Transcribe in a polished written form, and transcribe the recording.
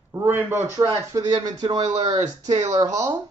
Rainbow tracks for the Edmonton Oilers, Taylor Hall.